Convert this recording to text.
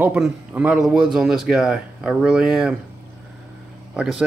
Hoping I'm out of the woods on this guy. I really am. Like I said,